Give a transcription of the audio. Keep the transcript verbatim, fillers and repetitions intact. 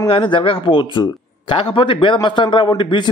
కానీ జరగకపోవచ్చు. కాకపోతే బీద మస్తాన్రావు వంటి బీసీ.